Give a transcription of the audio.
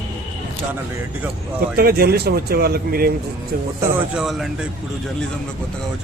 Channel హెడ్గా. కొత్తగా journalist వచ్చే వాళ్ళకి మీరేం? కొత్తగా వచ్చే వాళ్ళంటే ఇప్పుడు జర్నలిజంలో కొత్తగా వచ్చే.